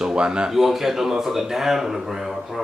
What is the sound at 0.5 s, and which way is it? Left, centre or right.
Speech, centre.